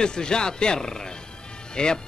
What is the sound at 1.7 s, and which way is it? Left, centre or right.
Speech, centre.